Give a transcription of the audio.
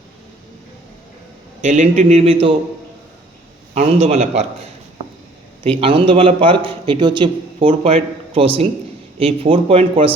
L&T নির্মিত আনন্দমেলা park. তো এই আনন্দমেলা পার্ক এটি হচ্ছে 4 পয়েন্ট ক্রসিং। এই 4 পয়েন্ট ক্রসিং।